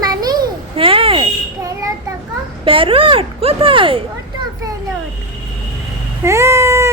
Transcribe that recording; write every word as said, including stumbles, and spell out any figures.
হ্যাঁ, প্যারট কোথায়? হ্যাঁ।